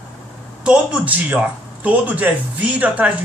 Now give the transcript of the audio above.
Todo dia, ó. Todo dia é vídeo atrás de